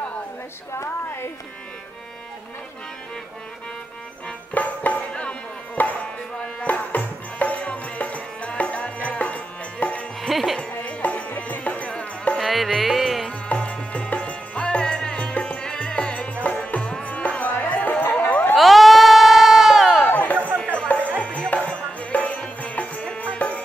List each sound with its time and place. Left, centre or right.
0.7 s a sound: left
4.6 s music: left
5.8 s tabla: left
6.4 s music: left
10.2 s music: centre
10.6 s music: left
12.4 s music: centre
13.5 s music: left
18.6 s sheep: centre
20.1 s a sound: left
20.6 s music: centre